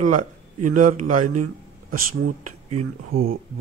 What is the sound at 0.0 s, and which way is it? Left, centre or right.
Speech, right.